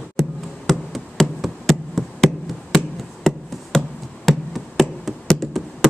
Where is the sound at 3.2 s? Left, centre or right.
Centre.